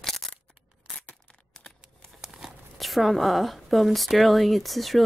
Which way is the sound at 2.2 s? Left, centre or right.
Centre.